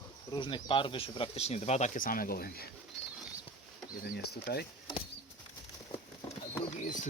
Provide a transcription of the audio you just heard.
Różnych par wyszły praktycznie dwa takie same gołębie. Jeden jest tutaj, a drugi jest